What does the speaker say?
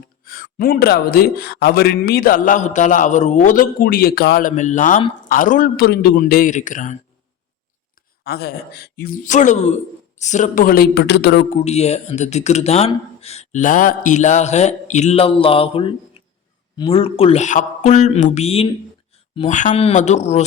மூன்றாவது, அவரின் மீது அல்லாஹு தாலா அவர் ஓதக்கூடிய காலமெல்லாம் அருள் புரிந்து கொண்டே இருக்கிறான். ஆக இவ்வளவு சிறப்புகளை பெற்றுத்தரக்கூடிய அந்த திக்ர் தான் லா இலாஹ இல்லல்லாஹுல் முல்குல் ஹக்குல் முபீன் முஹம்மதுர்.